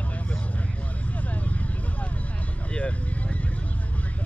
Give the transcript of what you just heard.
Yeah.